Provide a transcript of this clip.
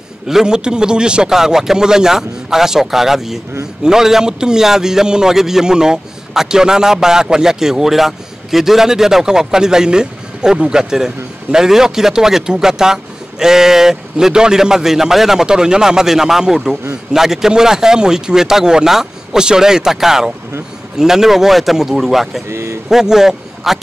Rĩu mũthuri ũcio okaga gwake mũthenya, agacoka agathiĩ. No rĩrĩa mũtumia athire mũno, agĩthiĩ mũno, akĩona namba yakwa nĩ akĩhũrĩra, kĩnjĩra nĩ ndĩrenda gũka gwaku kanitha-inĩ ũndungatĩre. Na rĩrĩa okire twagĩtungata, nĩ ndonire mathĩna marĩa namo, tondũ nyonaga mathĩna ma mũndũ, na ngĩkĩmwĩra he mũhiki wĩtagwo na ũcio ũreĩta Karo, na nĩwe woete mũthuri wake. Koguo.